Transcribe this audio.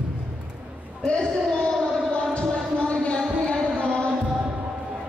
First of all, I would like to acknowledge our creator God.